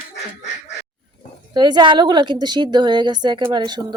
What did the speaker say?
তো এই যে আলুগুলো কিন্তু সিদ্ধ হয়ে গেছে একেবারে সুন্দর।